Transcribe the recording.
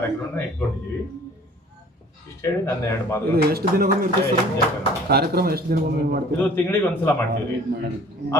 ಕಾರ್ಯಕ್ರಮನ ಇಟ್ಕೊಂಡಿದ್ದೀವಿ. ಇಷ್ಟು ಹೇಳಿ ನನ್ನ ಎರಡು ಮಾತು. ಇದು ಎಷ್ಟು ದಿನಕ್ಕೊಮ್ಮೆ ಇರ್ತದೆ ಸರ್ ಕಾರ್ಯಕ್ರಮ? ಎಷ್ಟು ದಿನಕ್ಕೊಮ್ಮೆ ಮಾಡ್ತೀವಿ? ಇದು ತಿಂಗಳಿಗೆ ಒಂದ್ಸಲ ಮಾಡ್ತೀವಿ.